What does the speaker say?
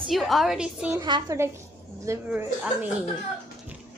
You already seen half of the liver. I mean.